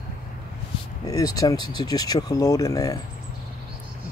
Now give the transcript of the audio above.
It is tempting to just chuck a load in here.